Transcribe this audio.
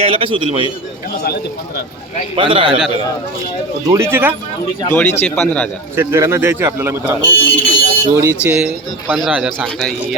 यायला कसे होतील मग? 15,000 जोडीचे का? जोडीचे 15,000. शेतकऱ्यांना द्यायचे आपल्याला मित्रांनो. जोडीचे 15,000 सांगताय.